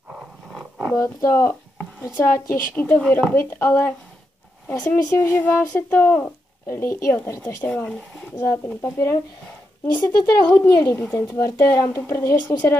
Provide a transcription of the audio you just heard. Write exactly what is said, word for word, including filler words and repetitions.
Bylo to docela těžké to vyrobit, ale já si myslím, že vám se to líbí. Jo, tady to ještě mám za tím papírem. Mně se to teda hodně líbí, ten tvar té rampy, protože s tím se dá.